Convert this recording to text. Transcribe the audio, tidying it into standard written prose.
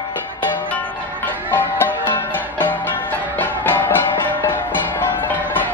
(no speech)